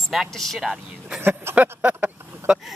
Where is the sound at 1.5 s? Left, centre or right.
Right.